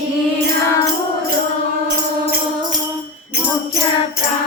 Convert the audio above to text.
ನೀನಾವುದು ಮುಖ್ಯ.